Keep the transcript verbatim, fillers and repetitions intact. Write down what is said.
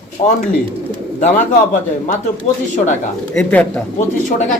Only ধামাকা offer যাবে মাত্র পঁচিশশো টাকা। এই পেয়ারটা। পঁচিশশো টাকা।